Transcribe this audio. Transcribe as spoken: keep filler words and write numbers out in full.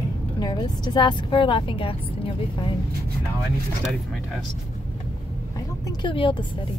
Nervous? Just ask for a laughing gas and you'll be fine. No, I need to study for my test. I don't think you'll be able to study.